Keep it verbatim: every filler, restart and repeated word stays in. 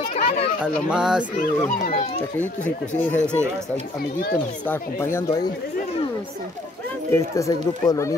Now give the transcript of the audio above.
A los más eh, pequeñitos, inclusive ese, ese amiguito nos está acompañando ahí. Este es el grupo de los niños.